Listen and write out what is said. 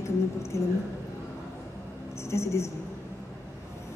Comme n'importe quel homme. C'est assez décevant.